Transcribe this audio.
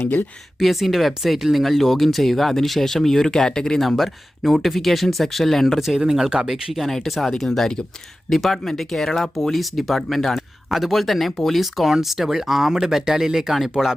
PSCന്റെ വെബ്സൈറ്റിൽ നിങ്ങൾ ലോഗിൻ ചെയ്യുക. അതിനുശേഷം ഈ ഒരു category number notification സെക്ഷനിൽ എന്റർ ചെയ്ത് നിങ്ങൾക്ക് അപേക്ഷിക്കാനായിട്ട് സാധിക്കുന്നതായിരിക്കും. Department Kerala police ഡിപ്പാർട്ട്മെൻറ്റാണ്. അതുപോലെ തന്നെ police constable armed ബറ്റാലിയനിലേക്കാണ് ഇപ്പോൾ.